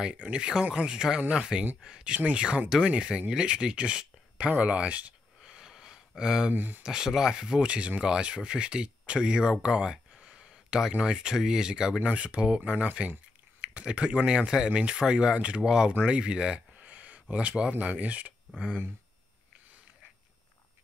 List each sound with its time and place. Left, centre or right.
0.0 s speech: centre
5.4 s a sound: centre
6.5 s speech: right
6.8 s speech: centre
12.0 s speech: right
16.7 s speech: right